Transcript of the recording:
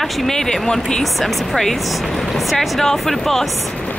Actually made it in one piece, I'm surprised. Started off with a bus.